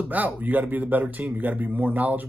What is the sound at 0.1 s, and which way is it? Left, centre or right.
Speech, right.